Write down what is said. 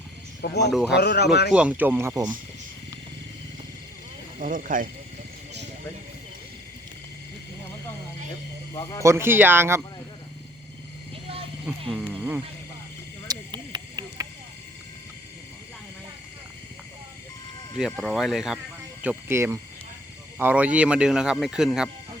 มาดูครับ ลูกพ่วงจมครับผม เอารถใคร คนขี้ยางครับ อื้อหือ เรียบร้อยเลยครับ จบเกม เอารอยยี่มาดึงแล้วครับ ไม่ขึ้นครับ